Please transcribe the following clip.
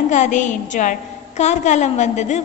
கலங்காதே என்றாள். கார்காலம் வந்தது.